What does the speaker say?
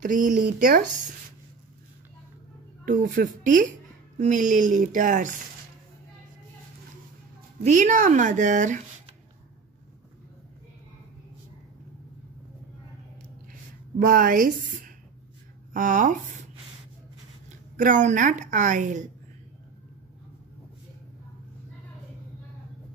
3 liters 250 milliliters. Veena mother buys of groundnut oil.